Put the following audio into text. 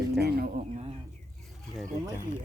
แน่นเอาออกมา ใหญ่ดีจัง